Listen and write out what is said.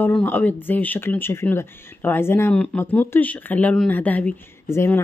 لونها أبيض زي الشكل اللي أنتم شايفينه ده. لو عايزينها ما تمطش خليها لونها ذهبي زي ما أنا.